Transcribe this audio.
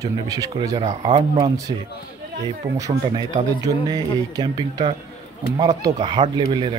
জন্য, বিশেষ করে যারা আর্ম ব্রাঞ্চে এই প্রমোশনটা নেয় তাদের জন্য এই ক্যাম্পিংটা মারাত্মক হার্ড লেভেলের।